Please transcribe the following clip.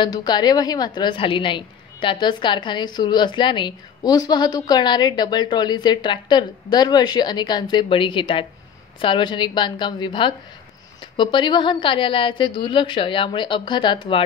परंतु कार्यवाही मात्र झाली नाही. त्यातच कारखाने सुरू असल्याने ऊस वाहतूक करणारे डबल ट्रॉलीचे ट्रॅक्टर दरवर्षी अनेकांचे बळी घेत आहेत. सार्वजनिक बांधकाम विभाग व परिवहन कार्यालयाचे दुर्लक्ष यामुळे अपघातात वाढ.